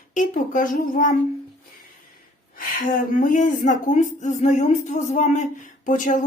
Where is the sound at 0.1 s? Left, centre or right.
Left.